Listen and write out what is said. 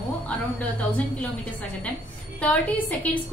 Around 1000 kilometres ಆಗುತ್ತೆ. 30 seconds.